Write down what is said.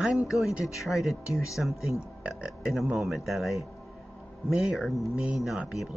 I'm going to try to do something in a moment that I may or may not be able.